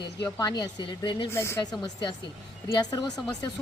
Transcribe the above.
किंवा पाणी असेल, ड्रेनेज लाईनची काही समस्या असेल, तर या सर्व समस्या.